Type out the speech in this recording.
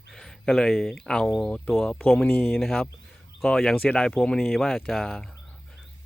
ก็เลยเอาตัวพวงมณีนะครับ ก็ยังเสียดายพวงมณีว่าจะ